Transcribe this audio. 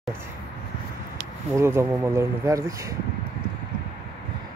Evet. Burada da mamalarını verdik.